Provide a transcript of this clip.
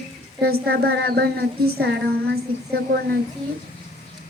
રસ્તા બરાબર નથી, શાળાઓમાં શિક્ષકો નથી.